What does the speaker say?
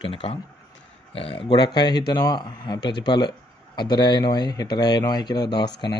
වෙනකන්. ගොඩක් අය හිතනවා ප්‍රතිඵල අද රෑ එනවයි හෙට රෑ එනවයි කියලා දවස් ගණන්.